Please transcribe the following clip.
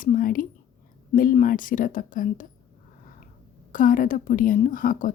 ಮಾಡಿ ಮಿಲ್ ಮಾಡಿಸಿರತಕ್ಕಂಥ ಖಾರದ ಪುಡಿಯನ್ನು ಹಾಕೋ.